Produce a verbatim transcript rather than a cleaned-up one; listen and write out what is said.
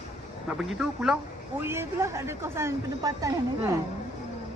Nak pergi tu pulau? Oh ya, itulah ada kawasan penempatan sana Hmm. kan.